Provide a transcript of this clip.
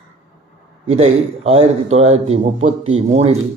இதை 1933இல்.